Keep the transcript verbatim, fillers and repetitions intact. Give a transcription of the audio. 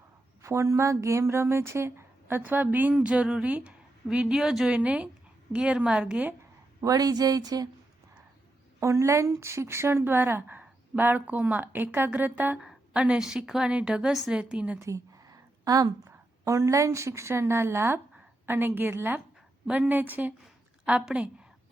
ફોનમાં ગેમ રમે છે અથવા બિનજરૂરી વિડીયો જોઈને ગેરમાર્ગે વળી જાય છે. ઓનલાઈન શિક્ષણ દ્વારા બાળકોમાં એકાગ્રતા અને શીખવાની ધગશ રહેતી નથી. આમ ઓનલાઈન શિક્ષણના લાભ અને ગેરલાભ બંને છે. આપણે.